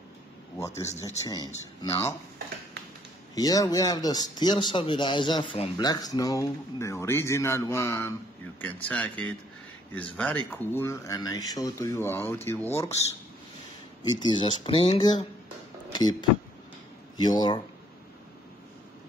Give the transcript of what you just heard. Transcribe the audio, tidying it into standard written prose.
What is the change? Now, here we have the steer stabilizer from Black Snow, the original one. You can check it. It's very cool, and I show to you how it works. It is a spring. Keep your